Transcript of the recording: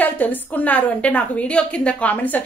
తెలుసుకున్నారు అంటే నాకు వీడియో కింద కామెంట్.